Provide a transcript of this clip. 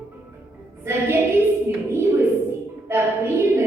Завдяки сміливості та пильності.